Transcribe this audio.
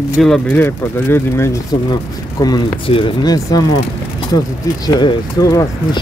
Bilo bi lijepo da ljudi međusobno komuniciraju, ne samo što se tiče suvlasništva.